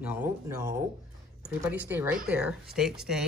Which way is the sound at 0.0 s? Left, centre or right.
Centre.